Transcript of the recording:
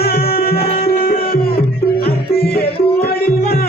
அங்கே ஓடி வா.